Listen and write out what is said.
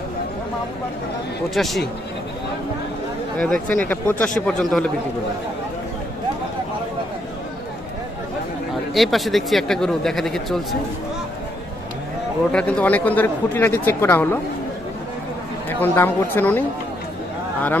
85। দেখছেন, এটা 85 পর্যন্ত হলে বিক্রি করবেন। আর এই পাশে দেখছি একটা গরু দেখা দেখি চলছে। গরুটা কিন্তু অনেকক্ষণ ধরে খুঁটিনাটি চেক করা হলো, এখন দাম করছেন উনি। আর।